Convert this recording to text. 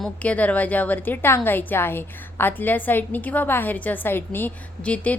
मुख्य दरवाजावरती टांगायचे आहे. आतल्या साईडनी किंवा बाहेरच्या साईडनी जिथे.